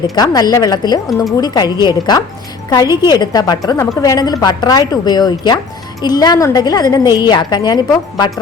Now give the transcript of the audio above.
എടുക്കാം. നല്ല വെള്ളത്തിൽ ഒന്നും കൂടി കഴുകിയെടുക്കാം. കഴുകിയെടുത്ത ബട്ടർ നമുക്ക് വേണമെങ്കിൽ ബട്ടറായിട്ട് ഉപയോഗിക്കാം, ഇല്ലാന്നുണ്ടെങ്കിൽ അതിനെ നെയ്യാക്കാം. ഞാനിപ്പോൾ ബട്ടർ.